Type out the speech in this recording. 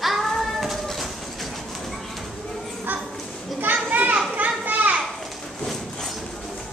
Come back, come back.